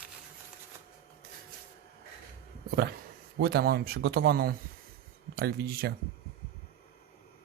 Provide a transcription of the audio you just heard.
Dobra, płytę mamy przygotowaną. Jak widzicie.